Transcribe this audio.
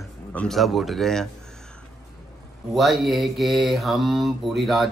हम सब उठ गए हैं। हुआ ये कि हम पूरी रात।